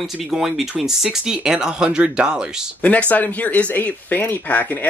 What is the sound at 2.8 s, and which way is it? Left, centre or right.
Speech, left.